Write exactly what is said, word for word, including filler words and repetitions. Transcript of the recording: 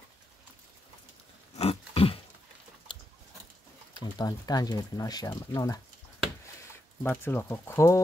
Còn toàn tan rồi nó sẽ mà nó nè bắt là khó khô.